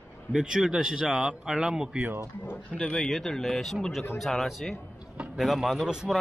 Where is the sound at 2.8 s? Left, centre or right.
Centre.